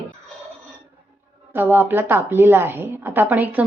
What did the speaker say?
तवा आपला तापलेला आहे. आता आपण एक